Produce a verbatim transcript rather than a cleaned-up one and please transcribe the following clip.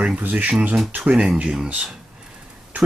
Positions and twin engines.